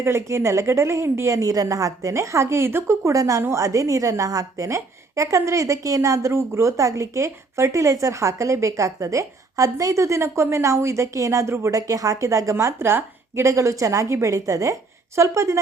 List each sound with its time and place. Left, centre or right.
0.0 s a woman's voice: right
11.7 s a woman's voice: right